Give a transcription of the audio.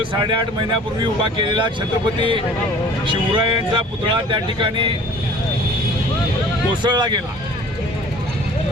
8.5 महिन्यापूर्वी उभा केलेला छत्रपती शिवरायांचा पुतळा त्या ठिकाणी कोसळला गेला.